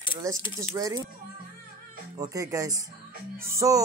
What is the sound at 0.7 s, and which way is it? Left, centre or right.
Speech, centre.